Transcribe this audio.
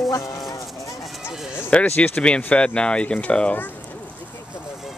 They're just used to being fed now, you can tell.